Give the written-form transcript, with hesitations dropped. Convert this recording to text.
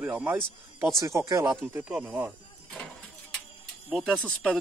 Mas pode ser qualquer lata, não tem problema, olha. Botei essas pedras.